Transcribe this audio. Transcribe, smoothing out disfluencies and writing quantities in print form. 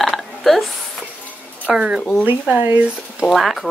This are Levi's black.